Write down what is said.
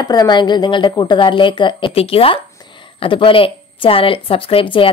പ്രദമായെങ്കിൽ നിങ്ങളുടെ കൂട്ടുകാരിലേക്ക് എത്തിക്കുക. അതുപോലെ ചാനൽ സബ്സ്ക്രൈബ് ചെയ്യാത്ത